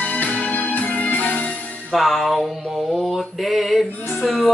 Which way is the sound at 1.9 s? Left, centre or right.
Centre.